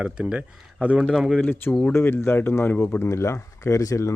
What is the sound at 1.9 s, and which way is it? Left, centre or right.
Speech, left.